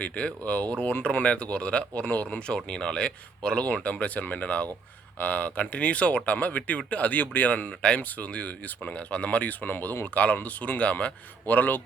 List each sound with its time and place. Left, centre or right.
0.0 s speech: left
7.8 s speech: left